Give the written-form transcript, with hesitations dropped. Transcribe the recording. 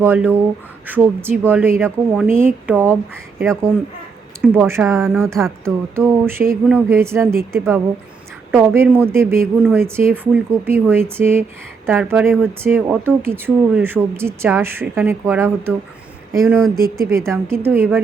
বলো, সবজি বলো, এরকম অনেক টব এরকম বসানো থাকতো। তো সেইগুলো ভেবেছিলাম দেখতে পাবো। টবের মধ্যে বেগুন হয়েছে, ফুলকপি হয়েছে, তারপরে হচ্ছে অত কিছু সবজির চাষ এখানে করা হতো, এগুলো দেখতে পেতাম। কিন্তু এবার।